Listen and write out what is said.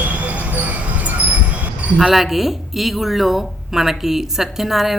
అలాగే ఈ గుళ్ళో మనకి సత్యనారాయణ.